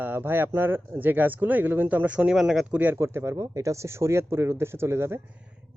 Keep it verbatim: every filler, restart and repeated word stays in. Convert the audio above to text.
ভাই, আপনার যে গাছগুলো এগুলো কিন্তু আমরা শনিবার নাগাদ কুরিয়ার করতে পারবো। এটা হচ্ছে শরীয়তপুরের উদ্দেশ্যে চলে যাবে।